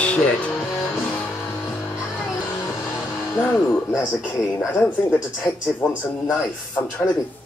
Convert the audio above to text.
Shit. No, Mazikeen, I don't think the detective wants a knife. I'm trying to be...